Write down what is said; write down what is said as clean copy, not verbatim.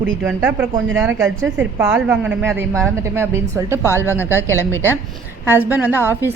கூட்டிகிட்டு வந்துட்டேன். அப்புறம் கொஞ்ச நேரம் கழிச்சு சரி பால் வாங்கணுமே, அதை மறந்துட்டோமே அப்படின்னு சொல்லிட்டு பால் வாங்குறதுக்காக கிளம்பிட்டேன். ஹஸ்பண்ட் வந்து ஆஃபீஸ்.